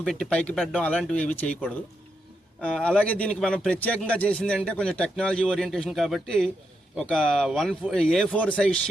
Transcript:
పెట్టి పైకి పెట్టడం అలాంటివి ఏవి చేయకూడదు. అలాగే దీనికి మనం ప్రత్యేకంగా చేసింది అంటే కొంచెం టెక్నాలజీ ఓరియంటేషన్ కాబట్టి ఒక A4 size.